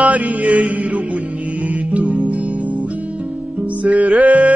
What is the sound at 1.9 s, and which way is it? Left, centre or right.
Music, right.